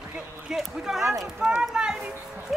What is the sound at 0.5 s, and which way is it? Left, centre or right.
Speech, centre.